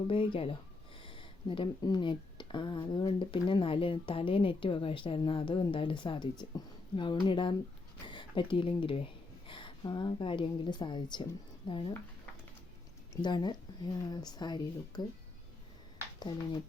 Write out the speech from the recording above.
ഉപയോഗിക്കാമല്ലോ. അന്നേരം നെറ്റ് അതുകൊണ്ട് പിന്നെ തലയിൽ നെറ്റ് വെക്കാൻ ഇഷ്ടമായിരുന്നു. അതും എന്തായാലും സാധിച്ചു. ഗൗണിടാൻ പറ്റിയില്ലെങ്കിലുമേ ആ കാര്യമെങ്കിലും സാധിച്ചു. ഇതാണ് സാരി ലുക്ക്. തലയിൽ.